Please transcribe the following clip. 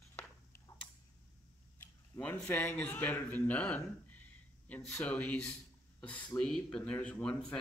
One fang is better than none. And so he's asleep, and there's one fang.